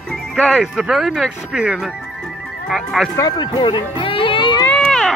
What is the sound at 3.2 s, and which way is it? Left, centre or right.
Speech, left.